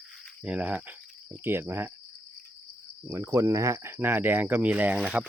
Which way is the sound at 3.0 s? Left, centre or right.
Right.